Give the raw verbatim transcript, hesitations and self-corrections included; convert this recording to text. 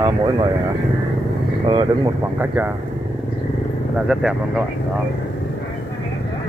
Mỗi người đứng một khoảng cách là rất đẹp luôn các bạn. Đó.